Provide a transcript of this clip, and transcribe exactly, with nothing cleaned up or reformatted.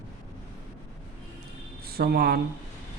সমান।